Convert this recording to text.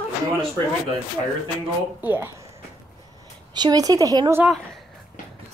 You want to spray paint the entire thing gold? Yeah. Should we take the handles off?